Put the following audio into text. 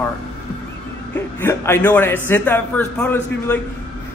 Heart. I know when I hit that first puddle, it's gonna be like,